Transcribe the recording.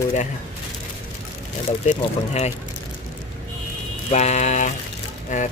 Ra đầu tiếp 1/2. Và.